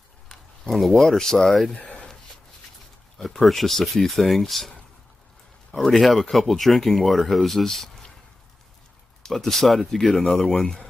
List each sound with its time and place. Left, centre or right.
0.3 s speech: centre
1.9 s a sound: left
3.2 s speech: centre
9.3 s speech: centre